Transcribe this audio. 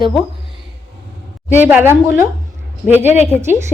দেবো। যে বাদামগুলো ভেজে রেখেছি।